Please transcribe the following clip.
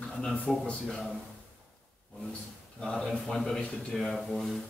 Einen anderen Fokus hier haben. Und da hat ein Freund berichtet, der wohl